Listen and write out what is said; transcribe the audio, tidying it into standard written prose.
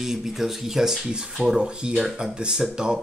Because he has his photo here at the setup.